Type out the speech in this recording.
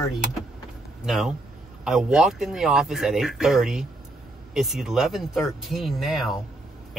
No, I walked in the office at 8:30. It's 11:13 now.